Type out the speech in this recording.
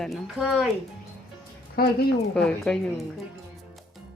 เนาะ เคย เคยก็อยู่ เคยก็อยู่ เคยดู